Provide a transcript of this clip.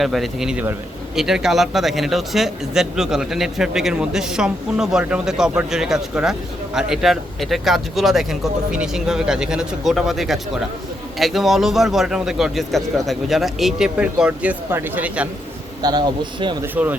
বাইরে থেকে নিতে পারবেন। এটার কালারটা দেখেন, এটা হচ্ছে জেড ব্লু কালারটা, নেট ফ্যাব্রিকের মধ্যে, সম্পূর্ণ বডিটার মধ্যে কপার জরি কাজ করা। আর এটার কাজগুলো দেখেন কত ফিনিশিংভাবে কাজ। এখানে হচ্ছে গোটাপাতির কাজ করা, একদম অল ওভার বডিটার মধ্যে গর্জিয়াস কাজ করা থাকবে। যারা এই টাইপের গর্জিয়াস পার্টি শাড়ি চান তারা অবশ্যই আমাদের শোরুমে।